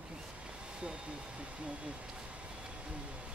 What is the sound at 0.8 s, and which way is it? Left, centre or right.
Speech, centre.